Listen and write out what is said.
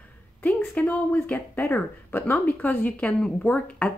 Things can always get better, but not because you can work at